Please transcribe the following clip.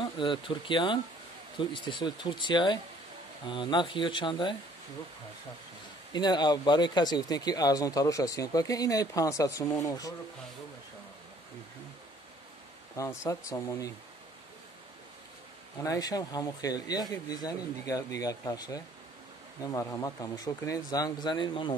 Туркиян, истеҳсоли Турсияй. Нархи ё чандай? Ина барои касе гуфтем, ки арзонтарош аст, съёмка ки ина 500 сомонош. 500 сомонӣ. Ана ишам ҳамун хел. Яке дизайни дигар дигартарша. Ина марҳамат, тамошо кунед, занг бизанед. Ман.